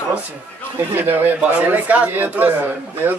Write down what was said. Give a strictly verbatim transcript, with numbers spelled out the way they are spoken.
Trouxe? Que não entra Posso ser lá em casa, não trouxe? Deus.